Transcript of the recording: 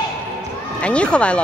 A njihova je